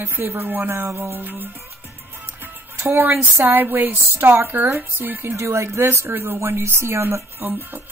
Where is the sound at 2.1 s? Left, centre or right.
Right.